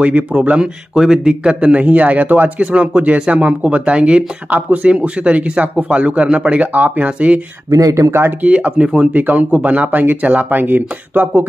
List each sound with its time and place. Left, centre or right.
0.0 s a man's voice: right
0.9 s speech: centre
1.6 s a man's voice: right
7.9 s speech: right
8.4 s a man's voice: right
9.1 s speech: right